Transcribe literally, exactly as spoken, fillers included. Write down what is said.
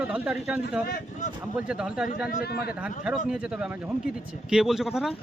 ধলটা return দিতে হবে। আমি বলছি ধলটা রিটার্ন দিলে তোমাকে ধান ফেরত নিয়ে যেতে হবে, আমাকে হুমকি দিচ্ছে। কে বলছে কথাটা?